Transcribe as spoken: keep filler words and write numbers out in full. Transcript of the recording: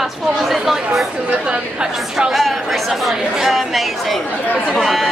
What was it like working with um, Patrick Charles? Uh, amazing.